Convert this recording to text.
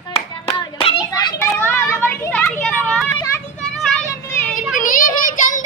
इतनी ही जल्दी।